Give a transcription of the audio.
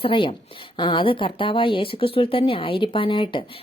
അത് കർത്താവായ യേശുക്രിസ്തുവിൽ തന്നെ ആയിരിക്കാനായിട്ട്.